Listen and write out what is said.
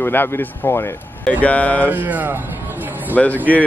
You will not be disappointed. Hey guys, let's get it.